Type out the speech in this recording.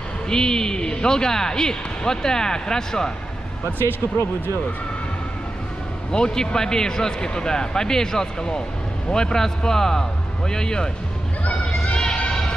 И долго. И вот так, хорошо. Подсечку пробую делать. Лоу-кик побей жесткий туда. Побей жестко, low. Ой, проспал. Ой-ой-ой.